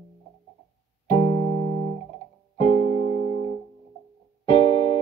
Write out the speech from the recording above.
(no speech)